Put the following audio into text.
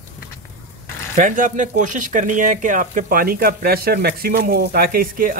friends, आपने कोशिश करनी है कि आपके पानी का प्रेशर मैक्सिमम हो ताकि इसके